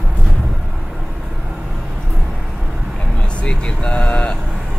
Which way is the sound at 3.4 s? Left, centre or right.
Centre.